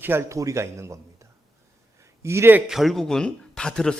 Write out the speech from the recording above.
할 도리가 있는 겁니다. 일의 결국은 다 들었을.